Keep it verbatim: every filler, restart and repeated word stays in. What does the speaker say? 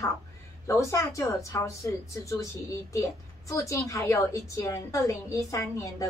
好，楼下就有超市、自助洗衣店，附近还有一间二零一三年的。